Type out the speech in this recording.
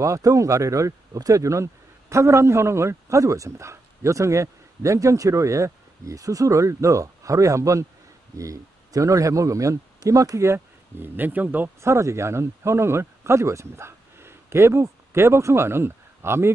더운 가래를 없애주는 탁월한 효능을 가지고 있습니다. 여성의 냉증 치료에 이 수수를 넣어 하루에 한번 전을 해 먹으면 기막히게 이 냉증도 사라지게 하는 효능을 가지고 있습니다. 개복숭아는